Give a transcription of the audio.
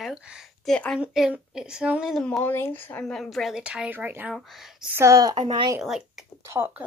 It's only in the morning, so I'm really tired right now. So I might like talk.